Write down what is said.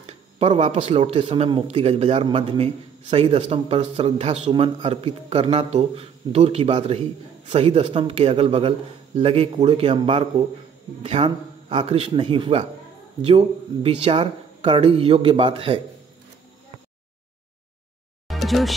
पर वापस लौटते समय मुफ्तीगंज बाजार मध्य में शहीद स्तंभ पर श्रद्धा सुमन अर्पित करना तो दूर की बात रही, शहीद स्तंभ के अगल बगल लगे कूड़े के अंबार को ध्यान आकृष्ट नहीं हुआ, जो विचार करने योग्य बात है। जो।